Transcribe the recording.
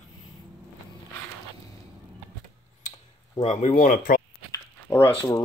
Right, we want to. All right, so we're